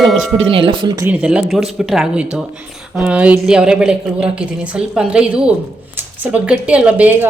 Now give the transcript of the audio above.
ಒರೆಸ್ಬಿಟ್ಟಿದ್ದೀನಿ, ಎಲ್ಲ full clean ಇದೆಲ್ಲ ಜೋಡಿಸ್ಬಿಟ್ರೆ ಆಗೋಯ್ತು. ಇಲ್ಲಿ ಅವರೆಬೇಳೆ ಊರಾಕಿದ್ದೀನಿ ಸ್ವಲ್ಪ. ಅಂದರೆ ಇದು ಸ್ವಲ್ಪ ಗಟ್ಟಿ ಅಲ್ವಾ, ಬೇಗ.